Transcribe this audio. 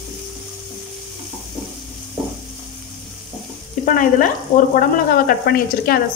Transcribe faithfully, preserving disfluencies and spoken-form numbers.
இப்போ நான் இதில் ஒரு குடமிளகாவை கட் பண்ணி வச்சுருக்கேன், அதை.